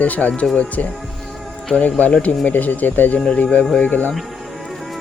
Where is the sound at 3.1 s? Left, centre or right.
Left.